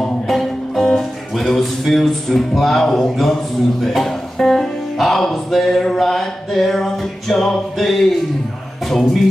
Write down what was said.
Where there was fields to plow or guns to bear, I was there, right there on the job. They told me.